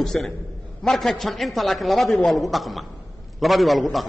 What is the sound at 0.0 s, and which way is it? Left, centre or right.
A man's voice, centre.